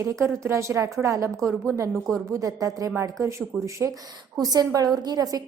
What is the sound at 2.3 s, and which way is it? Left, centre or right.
Speech, right.